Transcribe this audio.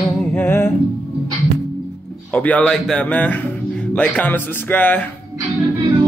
Yeah. Hope y'all like that, man. Like, comment, subscribe.